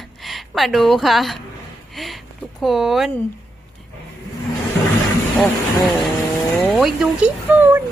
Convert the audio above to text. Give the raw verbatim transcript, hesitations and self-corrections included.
มาดูค่ะ ทุกคน โอ้โห ดูขี้ฝุ่น